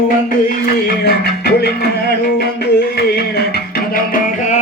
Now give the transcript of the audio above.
வந்து ஈன புலிமானு வந்து ஈன அந்த மகா.